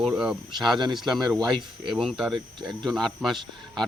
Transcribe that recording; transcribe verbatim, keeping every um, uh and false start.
শাহজাহান ইসলামের ওয়াইফ এবং তার একজন আট মাস আট।